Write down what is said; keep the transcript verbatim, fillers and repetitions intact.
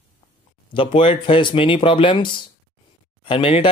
The poet faced many problems and many.